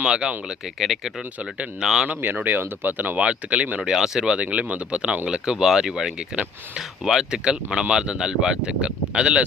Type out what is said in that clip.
அவங்களுக்கு கிடைக்கட்டும்னு சொல்லிட்டு நானும் என்னுடைய வந்து பார்த்தோன்னா வாழ்த்துக்களையும் என்னுடைய ஆசீர்வாதங்களையும் வந்து பார்த்தோன்னா அவங்களுக்கு வாரி வழங்கிக்கிறேன். வாழ்த்துக்கள், மனமார்ந்த நல்வாழ்த்துக்கள். அதில்.